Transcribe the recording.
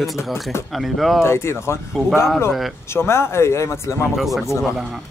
אצלך, אחי. אני לא. אתה איתי, נכון? הוא גם לא. שומע? היי, היי, מצלמה, מה קורה מצלמה?